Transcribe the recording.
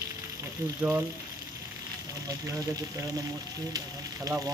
প্রচুর জল, এখন নদী হয়ে গেছে, পেরোনো মুশকিল, এখন খেলা।